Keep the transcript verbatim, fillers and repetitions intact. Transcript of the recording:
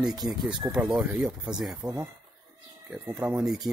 Manequim aqui, eles compram loja aí, ó, pra fazer reforma, ó. Quer comprar manequim.